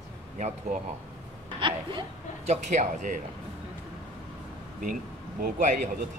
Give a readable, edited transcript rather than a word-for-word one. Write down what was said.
你要脱吼，哎，足巧这个人，明无怪你号做。